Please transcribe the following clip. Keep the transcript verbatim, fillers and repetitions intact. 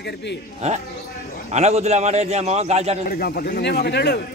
అనగుద్దులే మాట అయితే మామ గాలి చాటు.